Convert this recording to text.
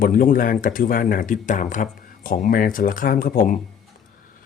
บนลงลางกะถือว่าน่าติดตามครับ ของแม่สารคามครับผม